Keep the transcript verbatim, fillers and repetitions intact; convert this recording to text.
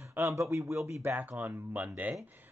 Um, but we will be back on Monday.